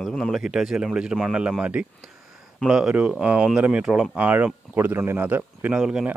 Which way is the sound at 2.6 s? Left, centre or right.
Centre.